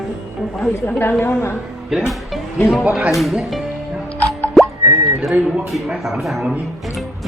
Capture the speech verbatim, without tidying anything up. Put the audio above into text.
กินเลยครับนี่พ่อไทยอยู่เนี่ย เออจะได้รู้ว่ากินไหมสามอย่างวันนี้